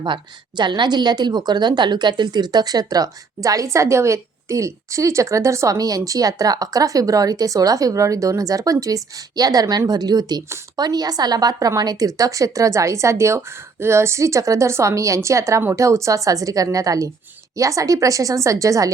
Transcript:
जालना जिल्ह्यातील भोकरदन तालुक्यातील तीर्थक्षेत्र जाळीचा देव येथील श्री चक्रधर स्वामी यांची यात्रा 11 फेब्रुवारी ते 16 फेब्रुवारी 2025 या दरम्यान भरली होती. पण या सालाबादप्रमाणे तीर्थक्षेत्र जाळीचा देव श्री चक्रधर स्वामी यांची यात्रा मोठ्या उत्साहात साजरी करण्यात आली. यासाठी प्रशासन सज्ज झाले.